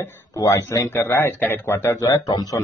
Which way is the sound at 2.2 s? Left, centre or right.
Left.